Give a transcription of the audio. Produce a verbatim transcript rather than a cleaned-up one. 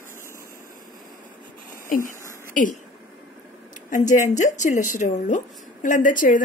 ഇങ്ങനെ ഇൽ. അഞ്ച് അഞ്ച് ചില്ലക്ഷരമേ ഉള്ളൂ. നിങ്ങൾ എന്താ ചെയ്ത്?